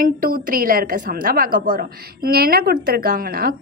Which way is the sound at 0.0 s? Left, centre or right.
Right.